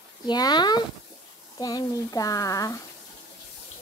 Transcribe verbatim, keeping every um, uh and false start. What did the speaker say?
Yeah. Then we got.